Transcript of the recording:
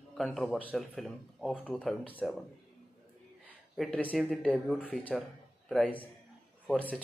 Controversial film of 2007. It received the debut feature prize for.